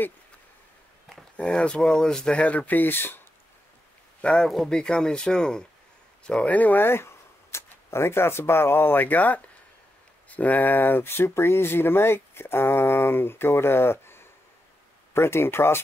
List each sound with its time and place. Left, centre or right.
1.5 s speech: centre; by 3.2 s left
4.2 s speech: centre; by 15.8 s left